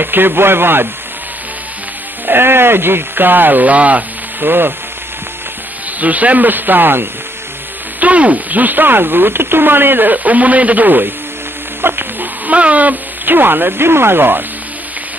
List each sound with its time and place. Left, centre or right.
0.0 s speech: right
2.2 s speech: right
4.5 s speech: right
5.9 s speech: right
8.0 s speech: right
11.8 s music: right
12.4 s speech: right